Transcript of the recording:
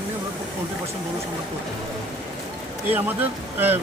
আমরা 20% বোনাস আমরা করব। এই আমাদের।